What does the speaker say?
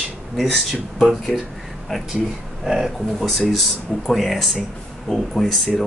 Neste bunker aqui, como vocês o conhecem ou conheceram.